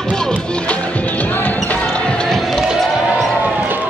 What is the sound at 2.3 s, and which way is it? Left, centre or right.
Basketball bounce, centre.